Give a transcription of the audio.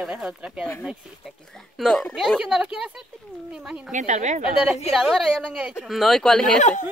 Eso trapeador no existe quizá. No. Bien, si uno lo quiere hacer, me imagino. Bien, tal vez. El de la aspiradora ya lo han hecho. No, ¿y cuál es ese?